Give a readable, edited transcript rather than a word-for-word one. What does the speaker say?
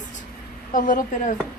A little bit of